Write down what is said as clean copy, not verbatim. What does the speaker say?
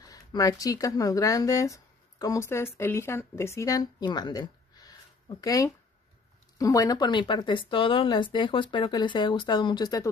Más chicas, más grandes, como ustedes elijan, decidan y manden. Ok. Bueno, por mi parte es todo. Las dejo. Espero que les haya gustado mucho este tutorial.